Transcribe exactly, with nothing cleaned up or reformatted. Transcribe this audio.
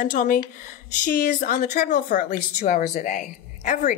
Told me she's on the treadmill for at least two hours a day, every